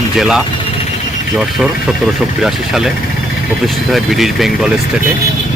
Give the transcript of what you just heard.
জেলা যশোর 1782 সালে প্রতিষ্ঠিত হয় ব্রিটিশ বেঙ্গল স্টেটে।